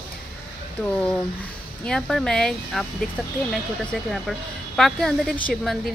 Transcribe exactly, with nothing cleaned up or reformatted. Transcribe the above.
तो यहाँ पर मैं, आप देख सकते हैं, मैं छोटा सा एक यहाँ पर पार्क के अंदर एक शिव मंदिर।